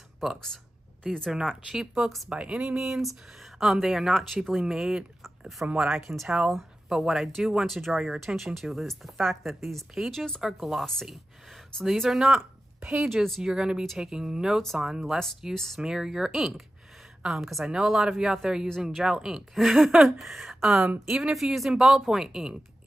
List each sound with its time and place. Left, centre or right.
1.7 s speech: centre
2.2 s speech: centre
12.8 s speech: right
13.1 s speech: centre
13.4 s speech: centre
15.5 s speech: centre
15.8 s speech: centre